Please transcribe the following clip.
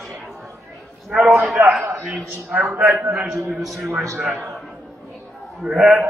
It's not only that, I mean, I would like to mention to the distinguished that we had.